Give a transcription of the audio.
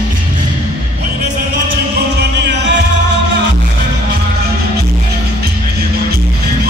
Hoy en esta noche en compañía.